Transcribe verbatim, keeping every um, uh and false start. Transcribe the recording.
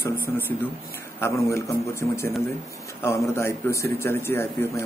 Solution Sidhu ଆପଣଙ୍କୁ welcome କରୁଛି ମୋ ଚ୍ୟାନେଲରେ। ଆଉ ଆମର ତ ଆଇପିଓ ସିରିଜ ଚାଲିଛି। ଆଇପିଓ ପାଇଁ।